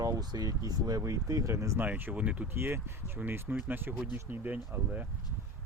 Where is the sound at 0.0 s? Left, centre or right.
Right.